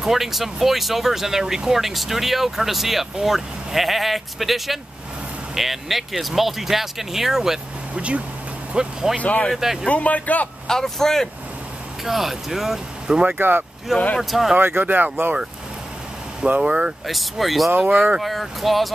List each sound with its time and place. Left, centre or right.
0.0 s speech: centre
7.9 s speech: centre
9.2 s speech: left
9.5 s speech: centre
9.8 s speech: left
10.7 s speech: centre
12.0 s speech: centre
13.0 s speech: centre
13.4 s speech: right
13.9 s speech: centre
14.6 s speech: right
16.4 s speech: centre
17.0 s speech: centre